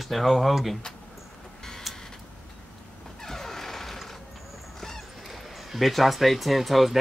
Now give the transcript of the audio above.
Than Hulk Hogan. Bitch, I stay 10 toes down.